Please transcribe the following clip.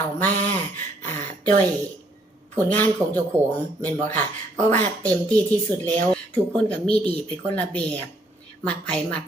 มาด้อยผลงานของเจ้าของแม่นบ่ค่ะ เพราะว่าเต็มที่ที่สุดแล้ว ทุกคนก็มีดีไปคนละแบบ มักไผมัก